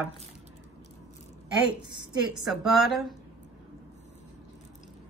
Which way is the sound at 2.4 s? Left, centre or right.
Centre.